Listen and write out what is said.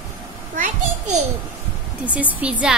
What is it? This is pizza.